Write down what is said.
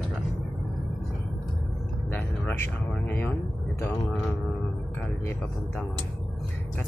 Dahil rush hour ngayon, ito ang kalye papuntang.